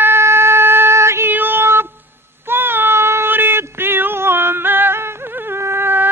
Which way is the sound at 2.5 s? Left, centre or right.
Right.